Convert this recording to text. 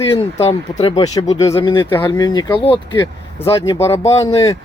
Там треба ще буде замінити гальмівні колодки, задні барабани.